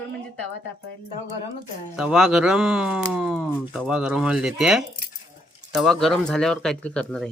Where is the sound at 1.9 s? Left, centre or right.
Centre.